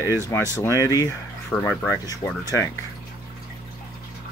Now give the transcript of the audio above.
Is my salinity for my brackish water tank.